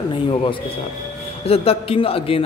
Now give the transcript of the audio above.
नहीं होगा उसके साथ। अच्छा, the king again.